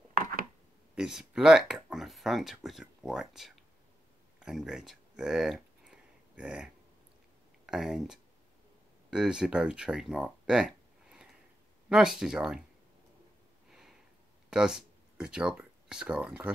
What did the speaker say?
It's black on the front with white and red there, there, and the Zibo trademark there. Nice design. Does the job, skull and crossbones.